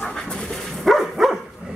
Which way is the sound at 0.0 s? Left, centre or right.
Centre.